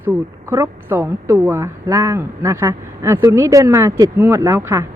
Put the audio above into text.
สูตรครบ 2 ตัวล่างนะคะสูตรนี้เดินมา 7 งวดแล้วค่ะ